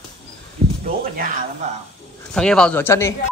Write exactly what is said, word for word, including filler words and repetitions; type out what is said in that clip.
Đố cả nhà lắm vào. Thằng kia vào rửa chân đi.